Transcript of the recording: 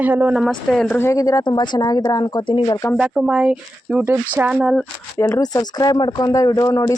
Hello, ನಮಸ್ತೆ. ಎಲ್ಲರೂ ಹೇಗಿದ್ದೀರಾ? ತುಂಬ ಚೆನ್ನಾಗಿದ್ದೀರಾ ಅನ್ಕೋತೀನಿ. Welcome back to my YouTube channel. ಎಲ್ಲರೂ ಸಬ್ಸ್ಕ್ರೈಬ್ ಮಾಡ್ಕೊಂಡು ವಿಡಿಯೋ ನೋಡಿ.